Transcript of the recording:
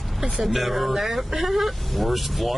Never. Worst vlog.